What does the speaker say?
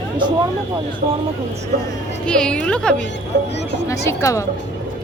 শোয়ারমা পাওয়া যায়, শোয়ারমা খাবো। কি এইগুলো খাবি না শিক কাবাব?